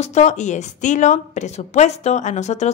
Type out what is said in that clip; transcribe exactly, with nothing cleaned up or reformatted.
Gusto y estilo, presupuesto, a nosotros.